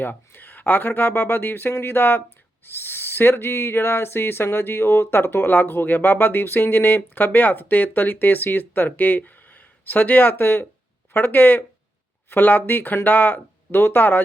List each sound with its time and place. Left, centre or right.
0.0 s owl: left